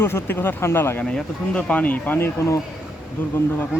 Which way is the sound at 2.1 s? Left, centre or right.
Left.